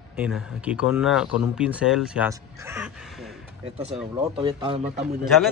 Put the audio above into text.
Mira, aquí con un pincel se hace. Esta se dobló, todavía no está muy derecha.